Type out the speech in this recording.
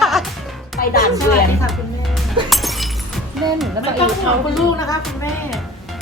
ไปด่านเกวียน ค่ะคุณแม่ แม่หนูน่าจะ ไม่ต้องห่วงคุณลูกนะคะคุณแม่